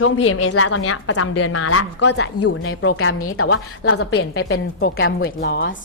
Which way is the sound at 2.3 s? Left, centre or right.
Left.